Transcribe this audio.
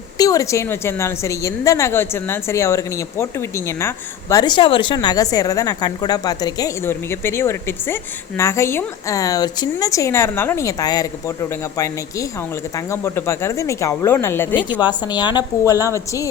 குட்டி ஒரு செயின் வச்சுருந்தாலும் சரி, எந்த நகை வச்சுருந்தாலும் சரி, அவருக்கு நீங்கள் போட்டு விட்டீங்கன்னா வருஷா வருஷம் நகை சேர்றதை நான் கண்கூடாக பார்த்துருக்கேன். இது ஒரு மிகப்பெரிய ஒரு டிப்ஸு. நகையும் ஒரு சின்ன செயினாக இருந்தாலும் நீங்கள் தாயாருக்கு போட்டு விடுங்கப்பா. இன்றைக்கி அவங்களுக்கு தங்கம் போட்டு பார்க்கறது இன்றைக்கி அவ்வளோ நல்லது. இன்றைக்கி வாசனையான பூவெல்லாம் வச்சு.